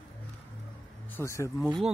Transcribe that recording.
Сосед музон.